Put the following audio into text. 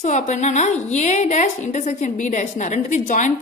So அப்போ என்னன்னா A dash intersection B டேஷ்னா ரெண்டுத்தையும் ஜாயின்.